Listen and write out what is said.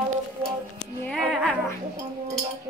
Yeah.